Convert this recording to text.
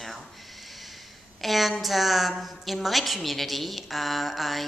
And in my community, I